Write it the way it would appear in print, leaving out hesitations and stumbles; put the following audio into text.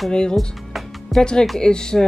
Geregeld. Patrick is